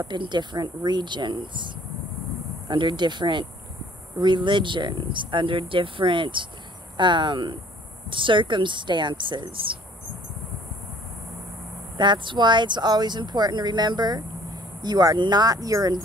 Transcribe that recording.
Up in different regions, under different religions, under different circumstances. That's why it's always important to remember you are not your